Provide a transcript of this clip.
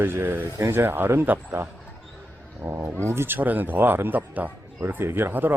이제 굉장히 아름답다. 우기철에는 더 아름답다. 뭐 이렇게 얘기를 하더라고요.